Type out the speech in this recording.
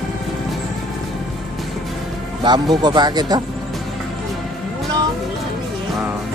Bambu kau pakai toh? Bulo, biasanya ya.